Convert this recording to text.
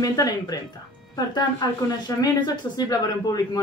Inventa la impremta. Per tant, el coneixement és accessible per a un públic molt.